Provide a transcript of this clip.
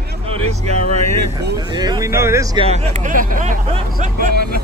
Know this guy right here. Yeah, we know this guy.